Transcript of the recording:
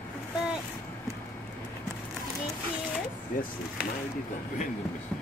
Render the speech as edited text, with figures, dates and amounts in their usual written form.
But this is This is my design. Vending machine.